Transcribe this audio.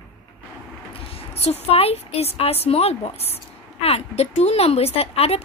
So 5 is our small boss, and the two numbers that add up